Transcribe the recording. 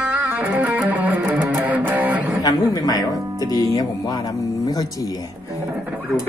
แอมรุ่นใหม่ๆก็จะดีเงี้ยผมว่านะมันไม่ค่อยจีไง ดู